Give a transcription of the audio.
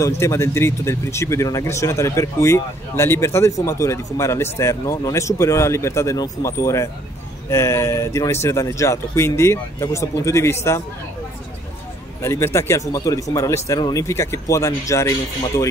Il tema del diritto del principio di non aggressione, tale per cui la libertà del fumatore di fumare all'esterno non è superiore alla libertà del non fumatore di non essere danneggiato. Quindi, da questo punto di vista, la libertà che ha il fumatore di fumare all'esterno non implica che può danneggiare i non fumatori.